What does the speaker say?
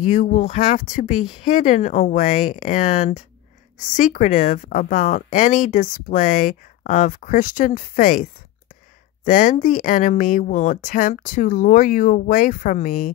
You will have to be hidden away and secretive about any display of Christian faith. Then the enemy will attempt to lure you away from me.